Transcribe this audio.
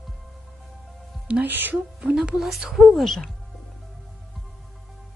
На що вона була схожа?